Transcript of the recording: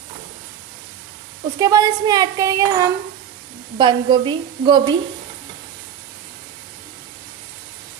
उसके बाद इसमें ऐड करेंगे हम बंद गोभी।